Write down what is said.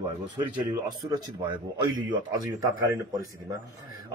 भएको, छोरी चेलीहरू असुरक्षित भएको अहिले यो अझ यो तात्कालीन परिस्थितिमा।